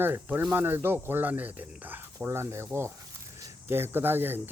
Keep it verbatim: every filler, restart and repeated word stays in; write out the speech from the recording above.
벌마늘도 골라내야 됩니다. 골라내고 깨끗하게.